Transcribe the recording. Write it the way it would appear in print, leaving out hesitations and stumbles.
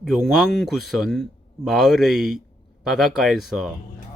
용왕굿은 마을의 바닷가에서.